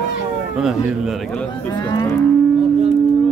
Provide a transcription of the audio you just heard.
Mana yerlar akalar, do'stlar.